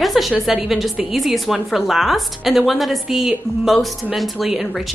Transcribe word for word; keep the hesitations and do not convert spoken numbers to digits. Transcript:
I guess I should have said even just the easiest one for last, and the one that is the most mentally enriching.